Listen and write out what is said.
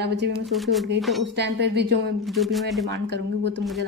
बजे भी मैं सो के उठ गई तो उस टाइम पर भी जो भी मैं डिमांड करूँगी वो तुम मुझे।